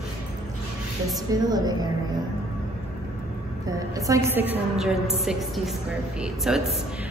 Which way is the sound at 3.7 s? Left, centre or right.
Right.